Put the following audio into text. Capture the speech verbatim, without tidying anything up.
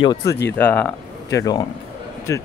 有自己的这种制。